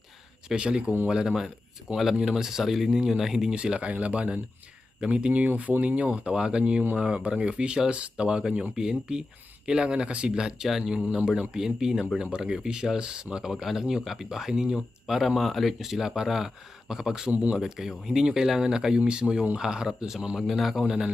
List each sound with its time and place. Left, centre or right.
0.4 s speech: centre
3.5 s speech: right